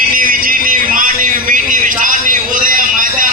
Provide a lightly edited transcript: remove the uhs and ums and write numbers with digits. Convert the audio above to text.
TV, Zee TV, Maa TV, me TV, Star TV, ఉదయం మధ్యాహ్నం.